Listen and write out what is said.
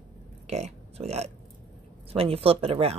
Okay, so we got, so when you flip it around.